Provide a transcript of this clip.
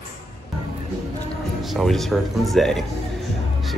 So we just heard from Zay. She